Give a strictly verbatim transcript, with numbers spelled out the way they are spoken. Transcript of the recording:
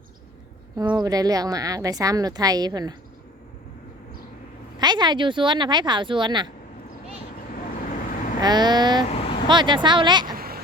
โอ้ บ่ได้เลือกหมาก ได้สามรถไถเพิ่นว่า ไผซะอยู่สวนน่ะ ไผเฝ้าสวนน่ะ เออ พ่อจะเซาแล้ว